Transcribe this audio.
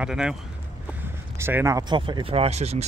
I don't know, saying our property prices and